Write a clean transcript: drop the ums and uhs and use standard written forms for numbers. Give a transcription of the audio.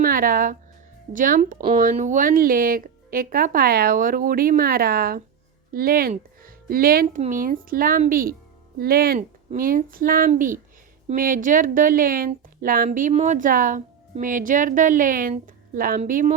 मारा. Jump on one leg. एका पायावर उडी मारा. Length. Length means लांबी. लेंथ मीन्स लांबी. Measure the length. लांबी मोजा. Measure the length. लांबी.